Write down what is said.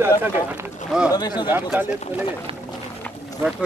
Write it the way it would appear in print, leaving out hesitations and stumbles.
Tractor.